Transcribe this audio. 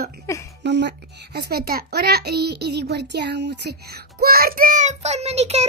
Mamma, aspetta, ora riguardiamo. Guarda, forma di.